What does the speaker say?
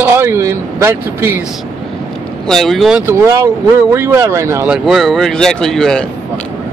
Arguing back to peace. Like we're going to where you at right now? Like where exactly you at?